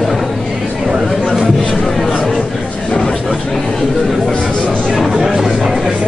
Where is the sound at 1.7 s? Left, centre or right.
Centre.